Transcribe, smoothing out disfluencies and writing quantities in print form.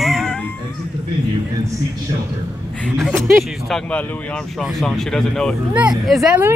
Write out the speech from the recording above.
Exit the venue and seek shelter. She's talking about Louis Armstrong song. She doesn't know it. Is that Louis?